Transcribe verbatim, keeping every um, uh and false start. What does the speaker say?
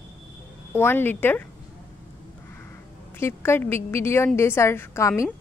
One liter. Flipkart Big Billion Days are coming.